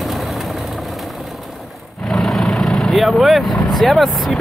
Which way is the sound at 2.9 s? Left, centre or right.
Centre.